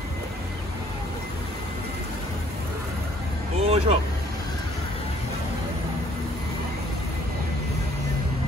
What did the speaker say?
Ô, João.